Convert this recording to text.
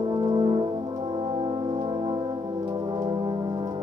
(no speech)